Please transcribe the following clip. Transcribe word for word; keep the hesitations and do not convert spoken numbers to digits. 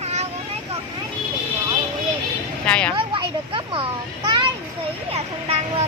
Sao vậy? Mới quay được có một cái tí là xong đăng lên.